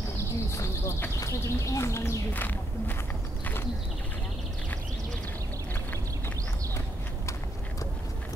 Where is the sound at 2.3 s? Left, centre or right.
Left.